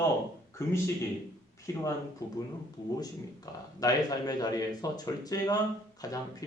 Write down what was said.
금식이 필요한 부분은 무엇입니까? 나의 삶의 자리에서 절제가 가장